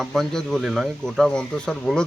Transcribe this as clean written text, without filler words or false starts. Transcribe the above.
গ্রাম পঞ্চায়েত বলে নয়, গোটা মন্তেশ্বর ব্লক।